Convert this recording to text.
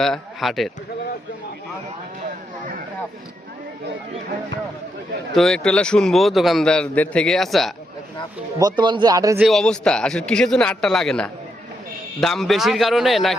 হাটের। তো একটু শুনবো দোকানদারদের থেকে। আচ্ছা, বর্তমান যে হাটের যে অবস্থা, আসলে কিসের জন্য হাটটা লাগে না? দাম বেশির কারণে না?